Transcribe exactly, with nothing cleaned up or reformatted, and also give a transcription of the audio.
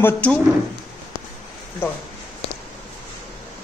Number two. Done.